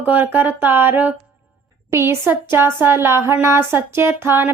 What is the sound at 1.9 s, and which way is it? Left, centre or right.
Speech, right.